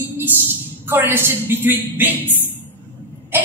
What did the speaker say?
Correlation between bits.